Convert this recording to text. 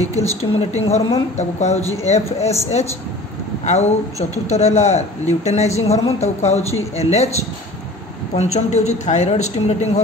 ଷ୍ଟିମୁଲେଟିଂ hormone, ତାକୁ କୁହାଯାଉଛି FSH। ଆଉ ଚତୁର୍ଥରେ ହେଲା ଲ୍ୟୁଟେନାଇଜିଂ ହରମୋନ୍, ତାକୁ କୁହାଯାଉଛି LH। ପଞ୍ଚମଟି ହେଉଛି ଥାଇରଏଡ଼ ଷ୍ଟିମୁଲେଟିଂ।